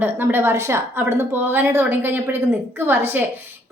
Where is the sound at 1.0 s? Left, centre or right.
Right.